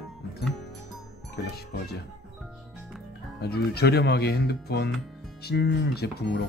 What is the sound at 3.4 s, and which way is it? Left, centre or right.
Speech, left.